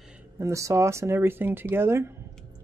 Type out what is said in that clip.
and the sauce and everything together.